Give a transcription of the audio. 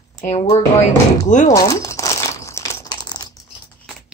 And we're going to glue them.